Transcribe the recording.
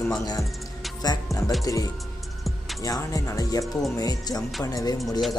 Fact number 3, யானைனால் எப்போவுமே jump பண்ணவே முடியாது.